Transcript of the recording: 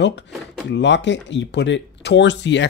You lock it and you put it towards the